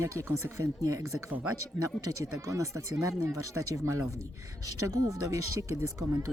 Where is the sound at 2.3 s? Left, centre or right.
Right.